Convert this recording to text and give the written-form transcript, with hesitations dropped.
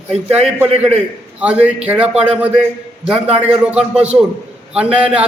आणि त्याही पलीकडे आजही खेड्यापाड्यामध्ये धनदांडग्या लोकांपासून अन्यायाने.